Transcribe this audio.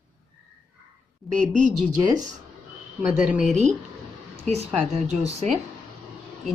Baby Jesus, Mother Mary, his father Joseph.